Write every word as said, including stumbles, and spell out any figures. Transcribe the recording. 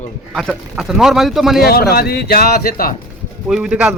আচ্ছা আচ্ছা, নরমালি তো মানে একবার আছে। নর্মাদি যা আছে তার। ওই ওই গাছ।